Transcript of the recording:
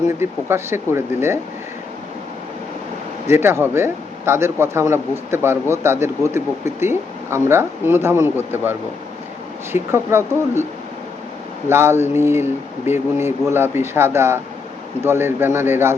রাজনীতি প্রকাশ্যে করে দিলে যেটা হবে, তাদের কথা আমরা বুঝতে পারবো, তাদের গতি প্রকৃতি আমরা অনুধাবন করতে পারবো। শিক্ষকরাও তো লাল, নীল, বেগুনি, গোলাপি, সাদা দলের ব্যানারে।